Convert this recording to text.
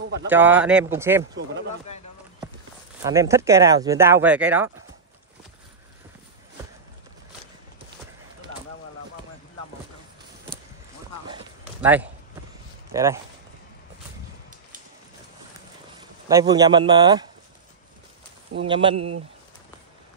Cho anh em cùng xem. Anh em thích cây nào thì đao về cây đó. Đây. Cây đây. Đây vườn nhà mình mà. Vườn nhà mình.